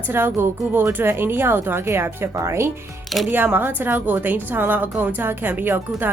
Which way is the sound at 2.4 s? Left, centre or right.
Right.